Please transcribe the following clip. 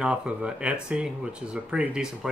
Off of Etsy, which is a pretty decent place.